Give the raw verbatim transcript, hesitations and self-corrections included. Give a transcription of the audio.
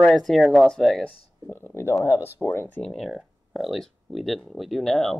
Raised here in Las Vegas. We don't have a sporting team here. Or at least we didn't. We do now.